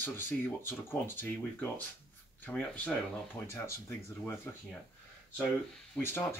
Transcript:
Sort of see what sort of quantity we've got coming up for sale, and I'll point out some things that are worth looking at. So we start.